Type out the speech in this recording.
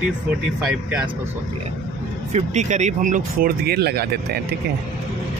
45 के आसपास होती है। 50 करीब हम लोग फोर्थ गियर लगा देते हैं, ठीक है।